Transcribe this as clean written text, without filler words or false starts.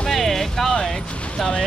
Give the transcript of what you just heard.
8个、9个、10个。